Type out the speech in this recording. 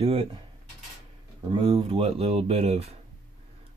Do it. Removed what little bit of